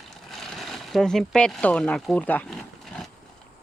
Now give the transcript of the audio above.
Xáni sïni pétona kurta.